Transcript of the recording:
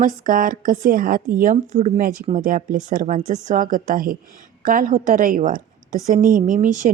नमस्कार, कसे आहात? यम फूड मॅजिकमध्ये आपले सर्वांचं स्वागत आहे. काल होता रविवार, तसे नेहमी मी.